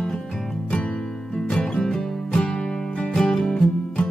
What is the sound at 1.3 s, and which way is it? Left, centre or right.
Music, centre.